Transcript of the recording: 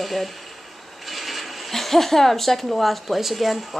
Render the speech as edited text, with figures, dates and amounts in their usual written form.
good. I'm second to last place again.